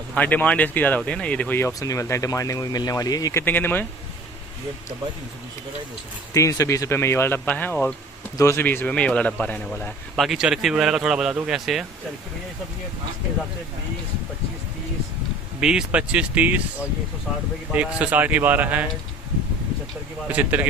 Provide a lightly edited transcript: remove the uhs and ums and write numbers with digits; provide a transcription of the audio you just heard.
हाँ, डिमांड इसकी ज़्यादा होती है ना। ये देखो, ये ऑप्शन भी मिलता है, डिमांडिंग भी मिलने वाली है। ये कितने कितने में है? ये डब्बा 320 रुपये का है, 220। 320 रुपये में ये वाला डब्बा है और 220 रुपये में ये वाला डब्बा रहने वाला है। बाकी चरखी वगैरह का थोड़ा बता दो कैसे है। चरखी भैया ये सब ये इसके हिसाब से 20, 25, 30। 20, 25, 30। और ये 160 रुपये की 160 की 12 है, 75 की 12। 75 की।